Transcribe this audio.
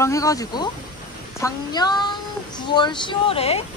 해가지고 작년 9월, 10월에.